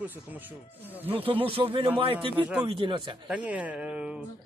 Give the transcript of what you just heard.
Тому що Ну тому що ви не маєте відповіді на це. Та ні.